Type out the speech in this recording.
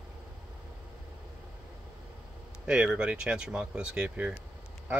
Hey everybody, Chance from Aquascape here. I